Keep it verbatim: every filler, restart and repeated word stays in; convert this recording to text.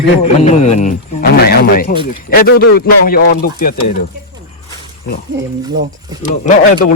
มันหมื่น เอาใหม่เอาใหม่เอ้ดูดูลองยอนตุกเตียเตดู ลอง ลองไอ้ดู.